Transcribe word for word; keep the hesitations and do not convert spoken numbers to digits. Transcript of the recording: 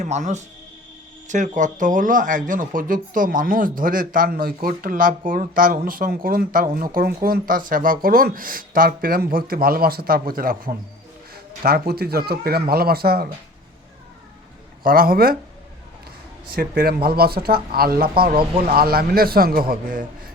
মানুষের কর্তব্য হলো একজন উপযুক্ত মানুষ ধরে তার নৈকট্য লাভ করুন, তার অনুসরণ করুন, তার অনুকরণ করুন, তার সেবা করুন, তার প্রেম ভক্তি ভালোবাসা তার প্রতি রাখুন। তার প্রতি যত প্রেম ভালোবাসা করা হবে, সে প্রেম ভালোবাসাটা আল্লাহ পাক রব্বুল আলামিনের সঙ্গে হবে।